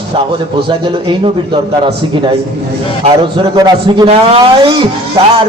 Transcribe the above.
তাহলে বোঝা গেল এই নবীর দরকার আছে কি নাই? আরো জোরে করে আছে কি নাই? তার।